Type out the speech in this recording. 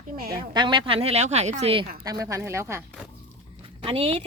พี่แมว ตั้งแม่พันธุ์ให้แล้วค่ะ FC ใช่ค่ะ ตั้งแม่พันธุ์ให้แล้วค่ะ อันนี้